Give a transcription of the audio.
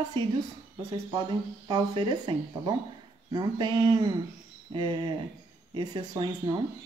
Assídeos vocês podem estar oferecendo, tá bom? Não tem exceções, não.